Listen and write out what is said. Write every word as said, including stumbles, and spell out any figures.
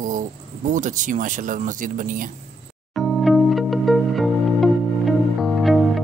वो बहुत अच्छी माशाल्लाह मस्जिद बनी है।